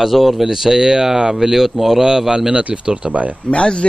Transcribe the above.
לעזור ולסייע ולהיות מעורב על מנת לפתור את הבעיה. מאז.